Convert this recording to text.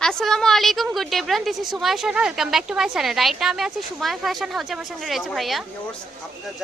আসসালামু আলাইকুম, good day everyone, this is Sumaya Shana, welcome back to my channel. Right, আমি আছি Sumaiya fashion হাউসে, আমার সঙ্গে রয়েছে ভাইয়া। ভিউয়ার্স, আপনারা।